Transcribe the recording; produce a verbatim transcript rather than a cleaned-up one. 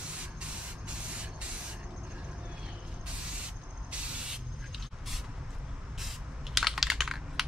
(no speech)